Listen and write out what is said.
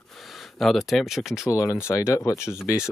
It had a temperature controller inside it, which is basically